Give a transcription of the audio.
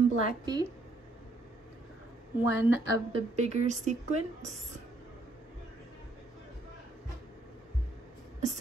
Blackbead, one of the bigger sequins.